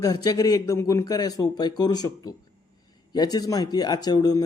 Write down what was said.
घरच्या घरी एकदम गुणकारी असा उपाय करू शकतो, याचीच माहिती आजच्या व्हिडिओमध्ये.